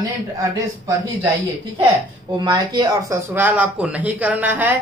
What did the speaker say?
Permanent address पर ही जाइए, ठीक है। वो मायके और ससुराल आपको नहीं करना है।